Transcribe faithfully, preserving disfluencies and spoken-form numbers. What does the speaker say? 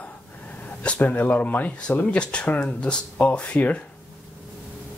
spend a lot of money. So let me just turn this off here.